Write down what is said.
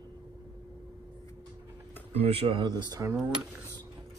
I'm gonna show how this timer works.